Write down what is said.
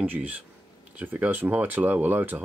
So if it goes from high to low or low to